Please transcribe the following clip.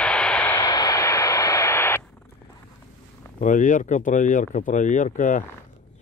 Проверка, проверка, проверка.